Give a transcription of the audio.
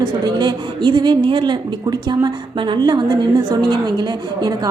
சொல்கிறீங்களே, இதுவே நேரில் இப்படி குடிக்காமல் நல்லா வந்து நின்று சொன்னீங்கன்னு வைங்களேன், எனக்கு.